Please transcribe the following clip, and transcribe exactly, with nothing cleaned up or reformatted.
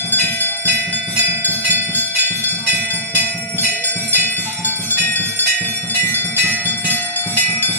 (no speech)